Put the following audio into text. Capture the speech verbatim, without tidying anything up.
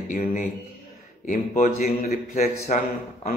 Unique, imposing reflection on.